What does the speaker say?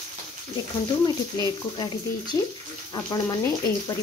ଦେଖନ୍ତୁ, ମୁଁ ଏଠି ପ୍ଲେଟ୍କୁ କାଢ଼ି ଦେଇଛି। ଆପଣମାନେ ଏହିପରି।